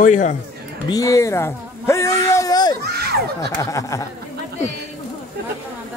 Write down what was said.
Hija, viera. ¡Ay, ay, ay, ay!